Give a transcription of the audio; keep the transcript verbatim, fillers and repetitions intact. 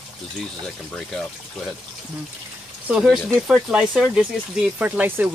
diseases that can break out. Go ahead. Mm-hmm. So here's the fertilizer. This is the fertilizer.